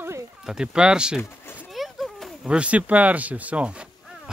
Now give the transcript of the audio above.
Та ти перший. Ви всі перші, все.